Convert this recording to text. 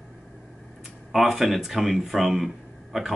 Often it's coming from a